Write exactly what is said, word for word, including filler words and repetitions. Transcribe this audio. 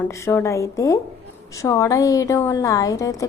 వంట సోడా అయితే. సోడా వేయడం వల్ల ఆయిల్ అయితే.